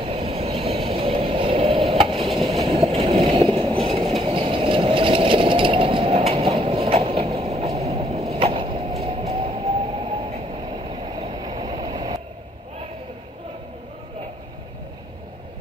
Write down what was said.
(no speech)